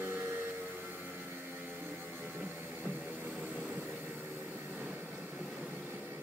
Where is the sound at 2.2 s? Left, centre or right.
Right.